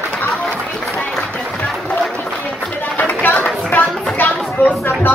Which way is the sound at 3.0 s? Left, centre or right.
Left.